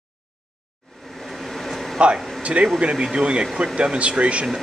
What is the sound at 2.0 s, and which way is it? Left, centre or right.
Speech, right.